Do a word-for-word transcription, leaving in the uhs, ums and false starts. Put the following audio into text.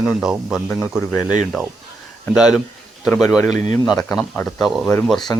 ഉണ്ടാവും, ബന്ധങ്ങൾക്കൊരു വിലയുണ്ടാവും. എന്തായാലും ഇത്തരം പരിപാടികൾ ഇനിയും നടക്കണം. അടുത്ത വരും വർഷങ്ങൾ.